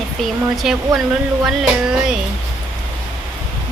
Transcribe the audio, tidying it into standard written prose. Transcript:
ฝีมือเชฟอ้วนล้วนๆเลย